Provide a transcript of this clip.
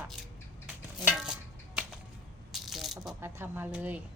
นี่แหละจ้ะ แกก็บอกว่าทำมาเลย